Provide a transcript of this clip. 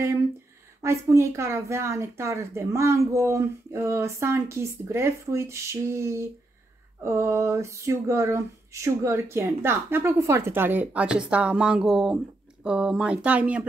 Mai spun ei că ar avea nectar de mango, Sun-Kissed Grapefruit și Sugar Cane. Da, mi-a plăcut foarte tare acesta Mango Mai Tai. Mie îmi